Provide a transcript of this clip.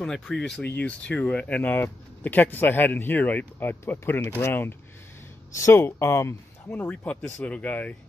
One I previously used too, and the cactus I had in here, I put in the ground. So I want to repot this little guy.